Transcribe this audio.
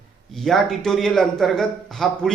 या ट्युटोरियल अंतर्गत हा पुढील.